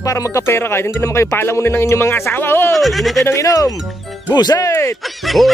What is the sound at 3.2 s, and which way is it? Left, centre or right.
Speech, left.